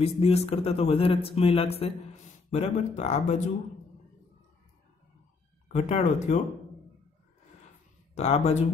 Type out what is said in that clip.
20 દિવસ કરતાં તો વધારે જ સમય લાગશે, બરાબર? તો આ બાજુ ઘટાડો થયો, તો આ બાજુ.